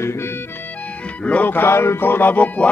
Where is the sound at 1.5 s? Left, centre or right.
Left.